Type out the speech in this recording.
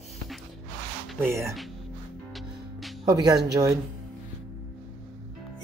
But yeah. Hope you guys enjoyed.